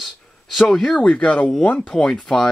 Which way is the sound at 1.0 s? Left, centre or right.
Centre.